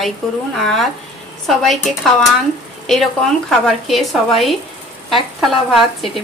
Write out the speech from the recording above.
করুন আর সবাইকে খাওয়ান। এরকম খাবার খেয়ে সবাই এক থালা ভাত চেটে।